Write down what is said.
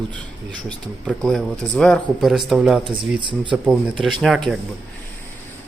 І щось там приклеювати зверху, переставляти звідси. Ну, це повний трешняк, якби.